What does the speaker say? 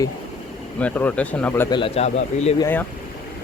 Metro station આપણે પહેલાં ચા બા પી લેવી અહીંયા.